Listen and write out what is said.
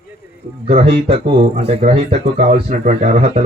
గ్రహీతకు అంటే గ్రహీతకు కావాల్సినటువంటి అర్హతలు.